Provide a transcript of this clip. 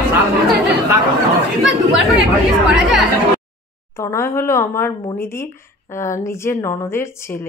তনয় হলো আমার মণিদির নিজের ননদের ছেলে।